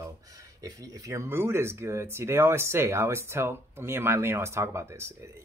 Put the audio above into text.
If your mood is good, see, they always say, I always tell, me and Mylene always talk about this.